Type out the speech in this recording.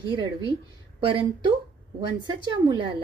रडवी, परंतु वंशाच्या मुलाला.